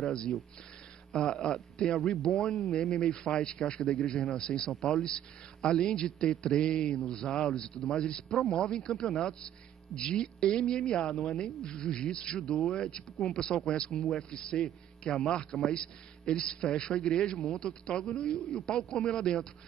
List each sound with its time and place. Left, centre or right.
0.0 s a man's voice: left
1.4 s a man's voice: left